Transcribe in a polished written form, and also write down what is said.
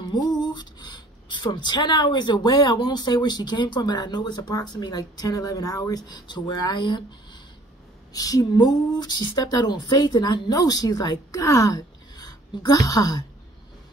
Moved from 10 hours away. I won't say where she came from, but I know it's approximately like 10, 11 hours to where I am. She moved. She stepped out on faith, and I know she's like, God, God.